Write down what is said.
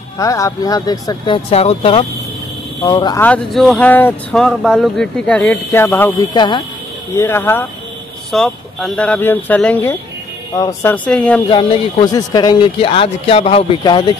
है। आप यहाँ देख सकते हैं चारों तरफ। और आज जो है छड़ बालू गिट्टी का रेट क्या भाव बिका है, ये रहा शॉप, अंदर अभी हम चलेंगे और सर से ही हम जानने की कोशिश करेंगे कि आज क्या भाव बिका है।